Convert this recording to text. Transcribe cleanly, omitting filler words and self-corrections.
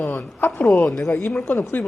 앞으로 내가 이 물건을 구입.